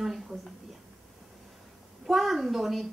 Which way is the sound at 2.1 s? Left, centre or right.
Centre.